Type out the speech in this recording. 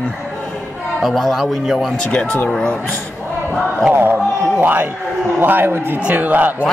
Allowing Yoann to get to the ropes. Oh, why? Why would you do that?